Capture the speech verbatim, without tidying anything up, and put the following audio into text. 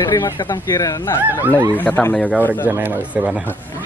Battery मत खत्म किए रहना ना। नहीं खत्म नहीं होगा, और एक जन है ना उससे बनाओ।